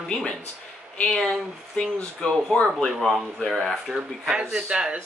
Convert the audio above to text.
Demons. And things go horribly wrong thereafter because... As it does.